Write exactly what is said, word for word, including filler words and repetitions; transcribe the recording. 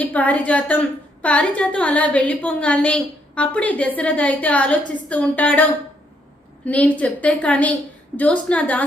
పారిజాతం. పారిజాతం అలా వెళ్ళిపోగానే అప్పుడే దశరథ అయితే ఆలోచిస్తూ ఉంటాడు, నేను చెప్తే కానీ జ్యోత్స్న.